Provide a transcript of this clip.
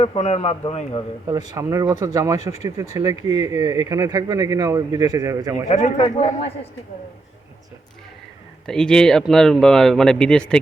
ফোনের মাধ্যমেই হবে। তাহলে সামনের বছর জামাই ষষ্ঠীতে ছেলে কি এখানে থাকবে নাকি না ওই বিদেশে যাবে জামাই ষষ্ঠী? এখানেই থাকবে। তা এই যে আপনার মানে বিদেশ থেকে।